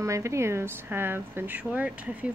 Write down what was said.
My videos have been short, if you've